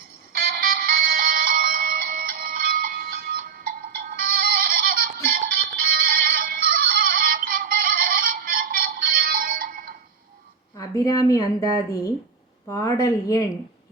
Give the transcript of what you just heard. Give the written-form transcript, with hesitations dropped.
அபிராமி அந்தாதி பாடல் எண்.